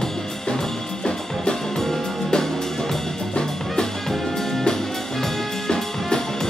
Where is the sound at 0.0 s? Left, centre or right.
Centre.